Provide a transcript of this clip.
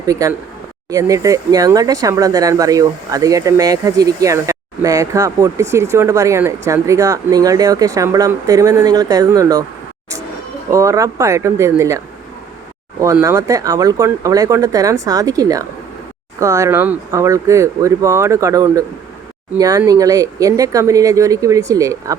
പ്പിക്കാൻ. എന്നിട്ട് ഞങ്ങളുടെ ശമ്പളം തരാൻ പറയൂ. അത് കേട്ട് മേഘ ചിരിക്കുകയാണ്. മേഘ പൊട്ടിച്ചിരിച്ചുകൊണ്ട് പറയാണ്, ചന്ദ്രിക നിങ്ങളുടെയൊക്കെ ശമ്പളം തരുമെന്ന് നിങ്ങൾ കരുതുന്നുണ്ടോ? ഉറപ്പായിട്ടും തരുന്നില്ല. ഒന്നാമത്തെ അവളെ കൊണ്ട് തരാൻ സാധിക്കില്ല. കാരണം അവൾക്ക് ഒരുപാട് കടമുണ്ട്. ഞാൻ നിങ്ങളെ എന്റെ കമ്പനിയിലെ ജോലിക്ക് വിളിച്ചില്ലേ?